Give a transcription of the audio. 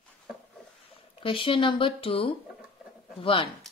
Question number 2, 1.